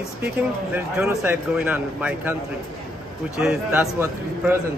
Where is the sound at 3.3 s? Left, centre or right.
Centre.